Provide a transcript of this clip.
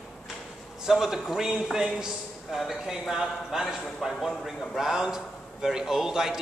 Some of the green things that came out, management by wandering around, very old idea.